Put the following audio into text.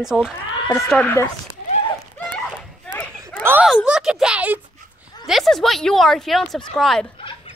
Old. I just started this. Oh, look at that! This is what you are if you don't subscribe.